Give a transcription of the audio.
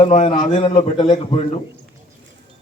ఆయన ఆధీనంలో పెట్టలేకపోయిండు.